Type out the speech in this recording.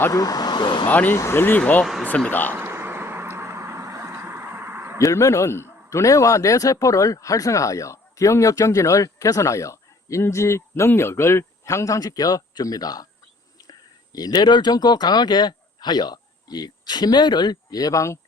아주 많이 열리고 있습니다. 열매는 두뇌와 뇌세포를 활성화하여 기억력 정진을 개선하여 인지 능력을 향상시켜 줍니다. 이 뇌를 젊고 강하게 하여 이 치매를 예방.